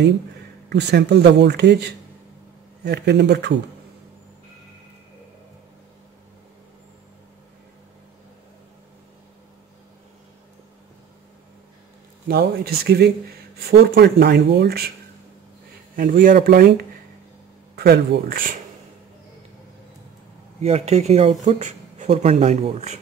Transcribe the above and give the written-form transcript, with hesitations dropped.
To sample the voltage at pin number 2. Now it is giving 4.9 volts and we are applying 12 volts. We are taking output 4.9 volts.